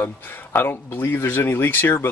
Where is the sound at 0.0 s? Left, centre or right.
Left.